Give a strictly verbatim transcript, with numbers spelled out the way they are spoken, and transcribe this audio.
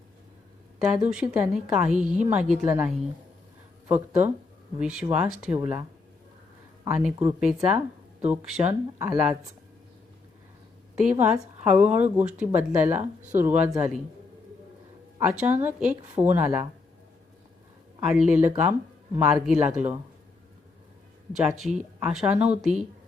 त्या दिवशी त्याने काहीही मागितलं नाही, फक्त विश्वास ठेवला आणि कृपेचा तो क्षण आलाच. तेव्हाच हळूहळू गोष्टी बदलायला सुरुवात झाली. अचानक एक फोन आला. अडलेलं काम मार्गी लागलं. ज्याची आशा नव्हती.